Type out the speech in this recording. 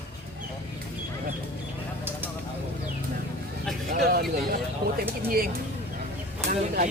เออเหนื่อยเยอะโอ้เตะไม่กี่ทีเอง นั่ง